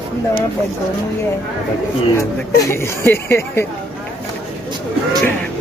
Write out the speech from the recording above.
Ndong be gomu ye.